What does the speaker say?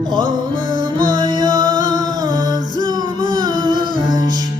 Alnıma yazılmış.